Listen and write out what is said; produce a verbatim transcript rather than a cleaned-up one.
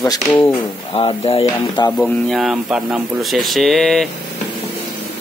Bosku, ada yang tabungnya empat ratus enam puluh cc.